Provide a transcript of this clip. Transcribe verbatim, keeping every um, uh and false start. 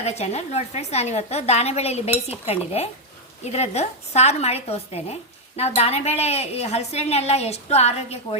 Channel ನೋಡಿ friends, ನಾನಿವತ್ತು ದಾನಬೇಳೆಯಲ್ಲಿ ಬೇಯಿಸಿ ಇಟ್ಕೊಂಡಿದ್ದೆ. ಇದರದ್ದು ಸಾರು ಮಾಡಿ ತೋರಿಸ್ತೇನೆ. ನಾವು ದಾನಬೇಳೆ, ಈ ಹಲಸಿನ ಎಷ್ಟು ಆರೋಗ್ಯಕ್ಕೆ.